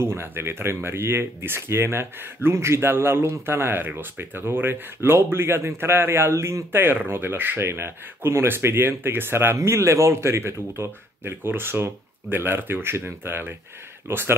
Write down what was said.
Una delle tre Marie, di schiena, lungi dall'allontanare lo spettatore, l'obbliga ad entrare all'interno della scena, con un espediente che sarà mille volte ripetuto nel corso dell'arte occidentale. Lo